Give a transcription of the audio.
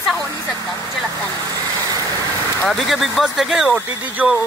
ऐसा हो नहीं सकता, मुझे लगता नहीं। अभी के बिग बॉस देखे OTT जो।